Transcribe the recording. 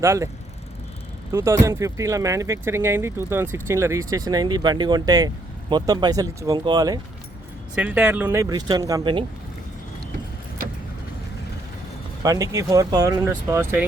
దాల్దే. 2015లో manufacturing అయింది, 2016లో registration అయింది. బండి కొంటే మొత్తం పైసలు ఇచ్చి కొనుక్కోవాలి. సెల్ టైర్లు ఉన్నాయి, బ్రిడ్జ్స్టోన్ కంపెనీ. బండికి 4 power windows, power steering.